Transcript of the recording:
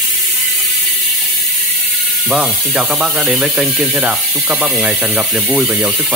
Vâng, xin chào các bác đã đến với kênh Kiên Xe Đạp. Chúc các bác một ngày tràn ngập niềm vui và nhiều sức khỏe.